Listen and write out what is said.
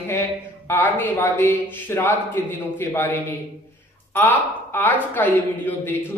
हैं आने वाले श्राद्ध के दिनों के बारे में। आप आज का ये वीडियो देख।